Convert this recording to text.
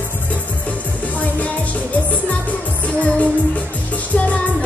Ой, не журись, матусю, що рано.